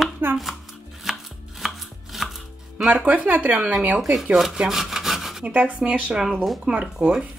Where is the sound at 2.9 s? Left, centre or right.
Centre.